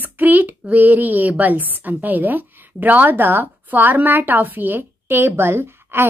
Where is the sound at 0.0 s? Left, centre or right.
Right.